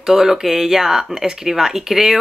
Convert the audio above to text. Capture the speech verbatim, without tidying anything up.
Todo lo que ella escriba. Y creo